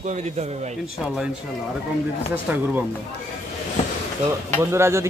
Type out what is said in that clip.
কমে দিতে হবে ভাই। ইনশাআল্লাহ ইনশাআল্লাহ আরো কম দিতে চেষ্টা করবো আমরা। তো বন্ধুরা যদি